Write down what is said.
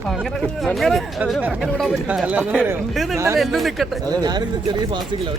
അങ്ങനെ വിടാൻ പറ്റില്ല. എല്ലാം നിക്കട്ടെ. ഞാനിന്ന് ചെറിയ ഫാസ്റ്റിംഗില്ല.